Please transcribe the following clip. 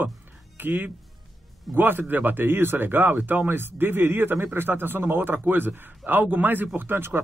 que gosta de debater isso, é legal e tal, mas deveria também prestar atenção numa outra coisa, algo mais importante que o